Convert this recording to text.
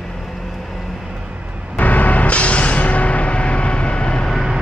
(no speech)